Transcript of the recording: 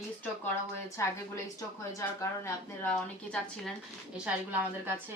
Stock করা হয়েছে। আগেগুলো stock হয়ে যাওয়ার কারণে আপনারা অনেকেই চাচ্ছিলেন এই শাড়িগুলো আমাদের কাছে।